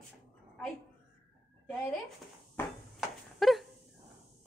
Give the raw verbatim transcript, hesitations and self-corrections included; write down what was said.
आई क्या है रे? अरे।